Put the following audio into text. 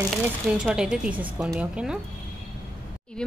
వెంటనే screen shot అయితే తీసేసుకోండి, ఓకేనా? ఇవి.